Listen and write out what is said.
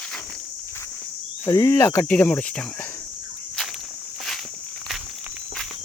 எல்லா கட்டிடமும் உடைச்சிட்டாங்க.